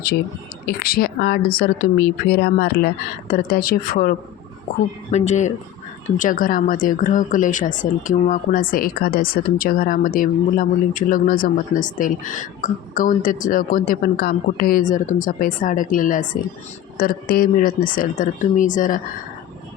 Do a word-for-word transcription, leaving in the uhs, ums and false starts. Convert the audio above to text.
एकशे आठ जर तुम्ही फेऱ्या मारल्या तर त्याचे फळ खूप म्हणजे तुमच्या घरामध्ये ग्रहक्लेश असेल किंवा कुणाचं एखाद्याचं तुमच्या घरामध्ये मुलामुलींचे लग्न जमत नसतील, क कोणतेच कोणते पण काम कुठेही जर तुमचा पैसा अडकलेला असेल तर ते मिळत नसेल तर तुम्ही जर.